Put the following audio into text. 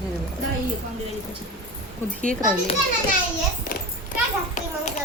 ही एक राहिली. काय घातली मग?